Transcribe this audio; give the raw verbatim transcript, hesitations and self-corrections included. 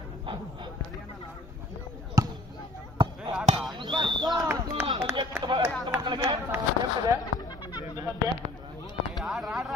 ಸಂಜೆ ಚಿಕ್ಕ ಚಿಕ್ಕ ಮಕ್ಕಳಿಗೆ ಇದೆ ಸಂಜೆ.